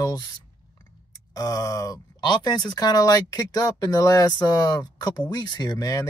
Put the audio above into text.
Offense is kind of like kicked up in the last couple weeks here, man.